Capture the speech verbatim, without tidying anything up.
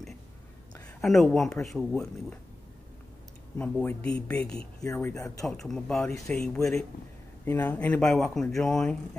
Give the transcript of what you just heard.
Me. I know one person who with me. My boy D Biggie. He already, I talked to him about it. He said he with it. You know, anybody welcome to join.